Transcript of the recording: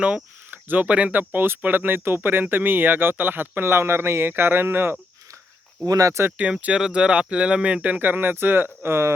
जोपर्यंत पाऊस पडत नाही तोपर्यंत मी या गवताला हात पण लावणार नाही आहे, कारण उन्हाचं टेम्परेचर जर आपल्याला मेंटेन करण्याचं.